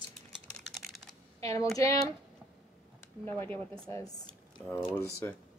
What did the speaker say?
Animal Jam. No idea what this is. What does it say?